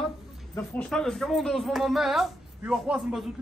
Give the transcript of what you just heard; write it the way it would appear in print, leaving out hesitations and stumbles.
دەستخۆشتان لێ دەکەم، ئەوەندە ئۆزمەمە مایە، هیواخوازم بە زووترین.